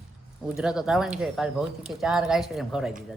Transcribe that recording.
ઉધરા તો તાવન છે. કાલ ભૌતિકે ચાર આઈસ્ક્રીમ ખવડાવી દીધા.